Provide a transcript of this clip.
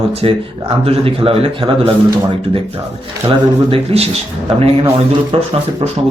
হচ্ছে আন্তর্জাতিক খেলা হইলে খেলাধুলাগুলো তোমার একটু দেখতে হবে, খেলাধুলাগুলো দেখলেই শেষ। তারপরে এখানে অনেকগুলো প্রশ্ন আছে, প্রশ্নগুলো।